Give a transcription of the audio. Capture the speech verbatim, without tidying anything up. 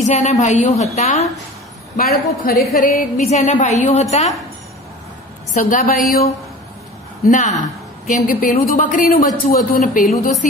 એકબીજાના ભાઈઓ હતા? બાળકો, ખરેખર એકબીજાના ભાઈઓ હતા? સગા ભાઈઓ? ના, કેમ કે પેલું તો બકરીનું બચ્ચું હતું અને પેલું તો.